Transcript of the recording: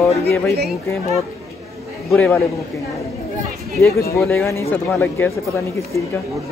और ये भाई भूखे हैं, बहुत बुरे वाले भूखे हैं। ये कुछ बोलेगा नहीं, सदमा लग गया इसे पता नहीं किस चीज़ का।